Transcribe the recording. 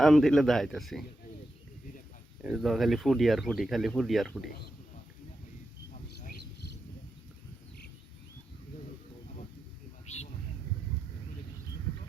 টান দিলে দেখাইতেছি। খালি ফুডি আর ফুডি, খালি ফুডি আর ফুডি।